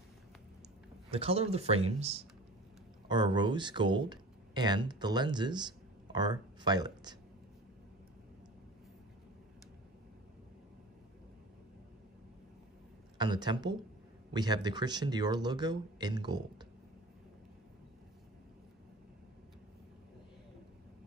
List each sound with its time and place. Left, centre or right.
1.1 s speech: centre
13.2 s speech: centre